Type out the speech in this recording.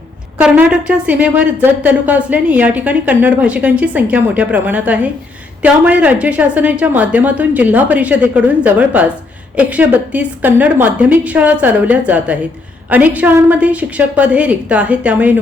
कर्नाटकच्या सीमेवर जत तालुका असल्याने या ठिकाणी कन्नड भाषिकांची संख्या मोठ्या प्रमाणात आहे. त्यामुळे राज्य शासनाच्या माध्यमातून जिल्हा परिषदेकडून जवळपास 132 कन्नड माध्यमिक शाळा चालवल्या जात आहेत. अनेक शाळांमध्ये शिक्षक पद हे रिक्त आहे. त्यामुळे.